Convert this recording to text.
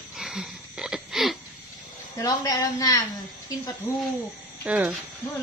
จะลองได้ดำนากินปลาทู เออ มื้อ